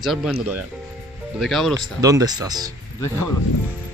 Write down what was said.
Già Dove cavolo sta? Dove estás? Dove cavolo sta?